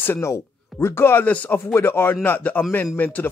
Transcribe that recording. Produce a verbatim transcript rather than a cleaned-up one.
Now, regardless of whether or not the amendment to the